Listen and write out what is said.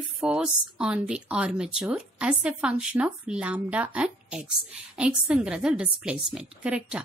Force on the armature as a function of lambda and x. Xங்கிறது displacement, கரெக்டா?